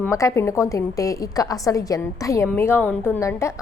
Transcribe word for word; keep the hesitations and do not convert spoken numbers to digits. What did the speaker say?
నిమ్మకాయ పిండుకొని తింటే ఇక అసలు ఎంత యమ్మీగా ఉంటుందంటే.